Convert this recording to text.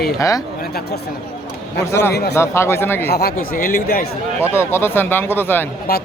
হ্যাঁ, মানে দাঁত পড়ছে না। পড়ছে না, দাঁত ফাঁক হয়েছে নাকি? ফাঁক হয়েছে, এলিউ দিয়ে আইছে। কত কত চান দাম, কত চান?